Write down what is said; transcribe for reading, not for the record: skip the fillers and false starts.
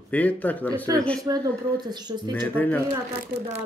Petak, danas je već smo u jednom procesu što se tiče papira, tako da.